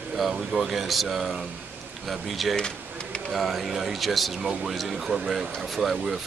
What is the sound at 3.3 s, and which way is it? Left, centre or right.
A man's voice, centre.